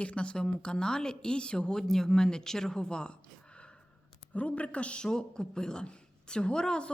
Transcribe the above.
На своєму каналі, і сьогодні в мене чергова рубрика "Що купила". Цього разу